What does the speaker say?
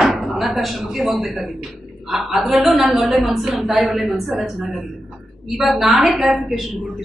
ಅನಾಥಾಶ್ರಮಕ್ಕೆ ಹೋಗ್ಬೇಕಾಗಿತ್ತು. ಅದರಲ್ಲೂ ನನ್ನ ಒಳ್ಳೆ ಮನಸ್ಸು, ನನ್ನ ತಾಯಿ ಒಳ್ಳೆ ಮನಸ್ಸು ಎಲ್ಲ ಚೆನ್ನಾಗಾಗಿದೆ. ಇವಾಗ ನಾನೇ ಕ್ಲಾರಿಫಿಕೇಶನ್ ಕೊಡ್ತೀನಿ.